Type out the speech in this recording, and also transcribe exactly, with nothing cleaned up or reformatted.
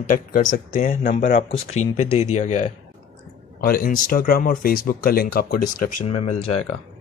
Contact कर सकते हैं, नंबर आपको स्क्रीन पे दे दिया गया है और इंस्टाग्राम और फेसबुक का लिंक आपको डिस्क्रिप्शन में मिल जाएगा।